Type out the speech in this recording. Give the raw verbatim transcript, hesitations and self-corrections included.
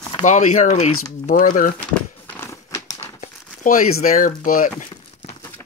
Bobby Hurley's brother plays there, but